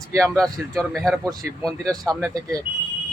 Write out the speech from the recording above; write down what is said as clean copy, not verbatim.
আজকে আমরা শিলচর মেহেরপুর শিব মন্দিরের সামনে থেকে।